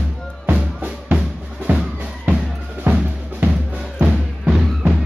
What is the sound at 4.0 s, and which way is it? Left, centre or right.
Music, centre.